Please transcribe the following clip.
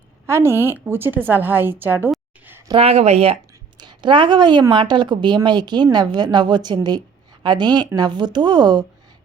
అని ఉచిత సలహా ఇచ్చాడు రాఘవయ్య. రాఘవయ్య మాటలకు భీమయ్యకి నవ్వొచ్చింది. అది నవ్వుతూ.